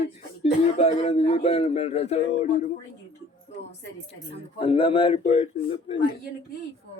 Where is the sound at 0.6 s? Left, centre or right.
Left.